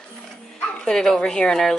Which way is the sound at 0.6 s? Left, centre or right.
Left.